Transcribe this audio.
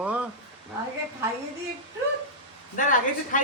আগে খাইয়ে দিই একটু। দাঁড়া, আগে একটু খাই।